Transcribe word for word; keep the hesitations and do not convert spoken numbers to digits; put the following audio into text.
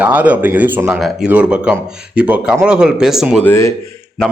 யார் அப்படிங்கிறதையும் சொன்னாங்க. இது ஒரு பக்கம். இப்போ கமல் அவர்கள் பேசும்போது.